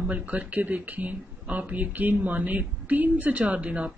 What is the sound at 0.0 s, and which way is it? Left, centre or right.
Speech, right.